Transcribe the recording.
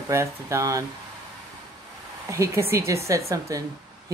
Breath to Don. Because he just said something.